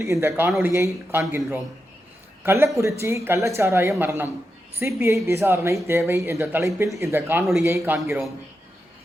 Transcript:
இந்த காணொளியை காண்கின்றோம். கள்ளக்குறிச்சி கள்ளச்சாராய மரணம், சிபிஐ விசாரணை தேவை என்ற தலைப்பில் இந்த காணொளியை காண்கிறோம்.